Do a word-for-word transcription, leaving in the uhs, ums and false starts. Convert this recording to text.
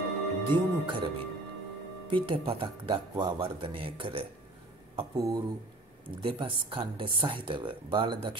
දියුණු කරමින් පිටපතක් දක්වා වර්ධනය කළ අපූරු දෙබස් ඛණ්ඩ සහිතව බාලදක්ෂ.